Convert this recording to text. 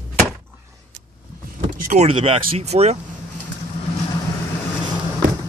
Just go into the back seat for you.